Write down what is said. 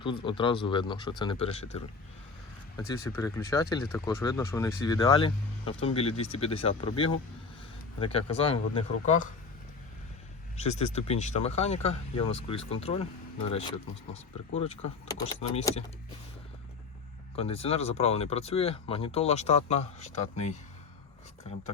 Тут одразу видно, що це не перешитий руль. А ці всі переключателі також видно, що вони всі в ідеалі. Автомобілі 250 пробігу. Як я казав, він в одних руках. Шестиступінчата механіка, є у нас круїз-контроль. До речі, от у нас прикурочка також на місці. Кондиціонер заправлений, працює, магнітола штатна, штатний, скажімо так,